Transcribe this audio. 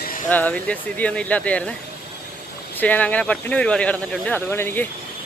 വലിയ സ്ഥിതിയൊന്നും ഇല്ലാത്തതായിരുന്നു. പക്ഷെ ഞാൻ അങ്ങനെ പട്ടിണി ഒരുപാട് കിടന്നിട്ടുണ്ട്. അതുകൊണ്ട് എനിക്ക്